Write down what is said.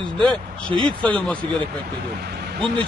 De şehit sayılması gerekmektedir. Bunun